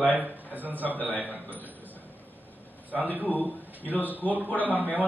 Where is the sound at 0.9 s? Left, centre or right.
Left.